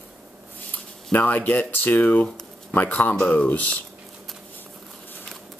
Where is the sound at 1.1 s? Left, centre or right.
Left.